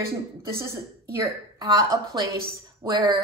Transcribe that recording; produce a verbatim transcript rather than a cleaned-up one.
This is, you're at a place where